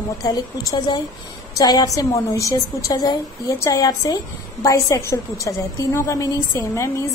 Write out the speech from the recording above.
Homothallic पूछा जाए, चाहे आपसे मोनोइशियस पूछा जाए, या चाहे आपसे बाइसेक्सुअल पूछा जाए, तीनों का मीनिंग सेम है। मींस